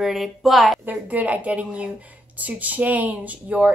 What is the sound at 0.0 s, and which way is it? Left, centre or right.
Speech, centre.